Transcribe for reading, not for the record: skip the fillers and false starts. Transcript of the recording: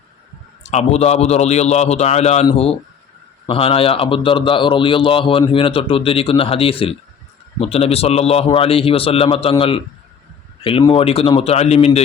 അബൂദാവൂദ് റളിയല്ലാഹു തആല അൻഹു മഹാനായ അബൂദർദ റളിയല്ലാഹു അൻഹുവിനെ തൊട്ട് ഉദ്ധരിക്കുന്ന ഹദീസിൽ മുത്തുനബി സല്ലല്ലാഹു അലൈഹി വസല്ലമ തങ്ങൾ ഇൽമു പഠിക്കുന്ന മുത്തഅല്ലിമിന്റെ.